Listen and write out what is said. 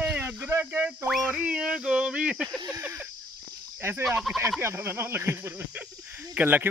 अदरक है, तोरी है, गोभी। ऐसे आता था ना लखीमपुर में। क्या?